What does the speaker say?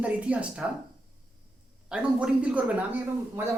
তার ইতিহাসটা একদম বোরিং ফিল করবে না, আমি একদম মজা।